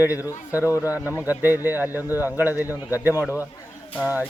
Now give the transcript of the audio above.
ಹೇಳಿದರು, ಸರ್ ಅವರು ನಮ್ಮ ಗದ್ದೆಯಲ್ಲಿ ಅಲ್ಲಿ ಒಂದು ಅಂಗಳದಲ್ಲಿ ಒಂದು ಗದ್ದೆ ಮಾಡುವ.